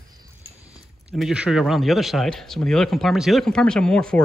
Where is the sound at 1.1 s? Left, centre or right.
Centre.